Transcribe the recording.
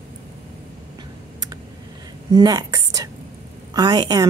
Next, I am